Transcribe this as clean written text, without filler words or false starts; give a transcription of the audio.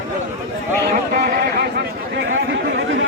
সুন্দর।